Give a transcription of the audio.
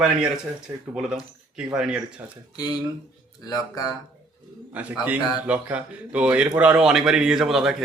পায়রা নিয়ে ইচ্ছা আছে একটু বলে দাও, কি কি পায়রা নেওয়ার ইচ্ছা আছে? কিং, লক্কা। আচ্ছা, কিং, লক্ষা। তো এরপর আরো অনেকবারই নিয়ে যাবো দাদাকে।